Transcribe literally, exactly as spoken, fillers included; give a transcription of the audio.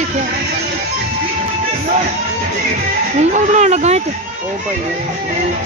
توں بناؤن لگا ایہہ چ۔ اوہ بھائی۔